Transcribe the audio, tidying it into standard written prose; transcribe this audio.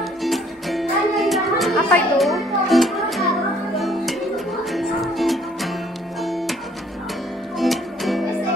Apa itu?